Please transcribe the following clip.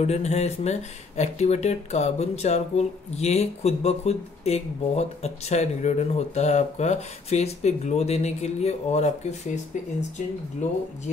है इसमें activated carbon charcoal, ये खुद ब खुद एक बहुत अच्छा इंग्रेडिएंट होता है आपका फेस पे ग्लो देने के लिए और आपके फेस पे इंस्टेंट ग्लो।